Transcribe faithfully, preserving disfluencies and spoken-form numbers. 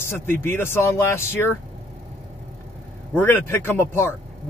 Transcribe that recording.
That they beat us on last year, we're gonna pick them apart.